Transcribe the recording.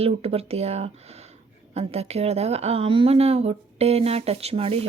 ಹುಟ್ಟು ಬರ್ತೀಯಾ ಅಂತ ಕೇಳಿದಾಗ ಆ ಅಮ್ಮನ ಹೊಟ್ಟೆನ ಟಚ್ ಮಾಡಿ.